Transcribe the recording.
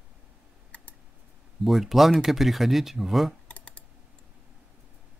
Будет плавненько переходить в.